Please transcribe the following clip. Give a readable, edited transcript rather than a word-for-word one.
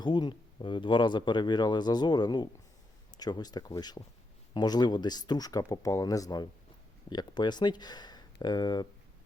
Два рази перевіряли зазори, ну, чогось так вийшло. Можливо, десь стружка попала, не знаю, як пояснить.